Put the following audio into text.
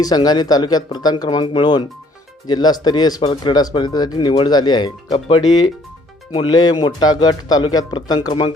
संघाने तालुक्यात प्रथम क्रमांक मिळवून जिल्हास्तरीय क्रीडा स्पर्धेसाठी निवड झाली आहे. कबड्डी मुले मोठा गट तालुक्यात प्रथम क्रमांक.